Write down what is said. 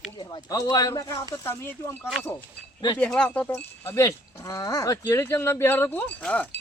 હું બેહવા દે. હા, હું આયો. મેં આવતો તમે જો આમ કરો છો. હું બેસ. બેહવા આવતો તો. હા, બેસ. હા. હવે ચેડી કેમ ના બેહાર રાખું? હા.